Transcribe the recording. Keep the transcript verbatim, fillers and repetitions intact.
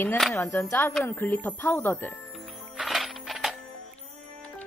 얘는 완전 작은 글리터 파우더들.